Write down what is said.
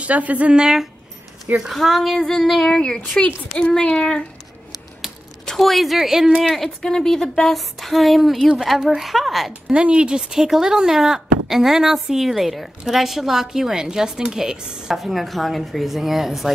Stuff is in there. Your Kong is in there. Your treats in there. Toys are in there. It's gonna be the best time you've ever had. And then you just take a little nap, and then I'll see you later. But I should lock you in just in case. Stuffing a Kong and freezing it is like